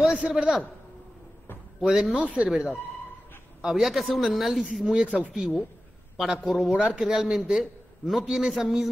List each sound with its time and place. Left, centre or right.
0.0 s a man's voice: centre
1.8 s a man's voice: centre
2.1 s speech: right
3.6 s speech: centre
4.9 s a man's voice: centre